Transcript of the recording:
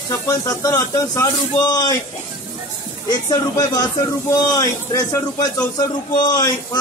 56, 57, 58, 60 रुपये, 61 रुपये, 62 रुपये, 63 रुपये, 64 रुपये.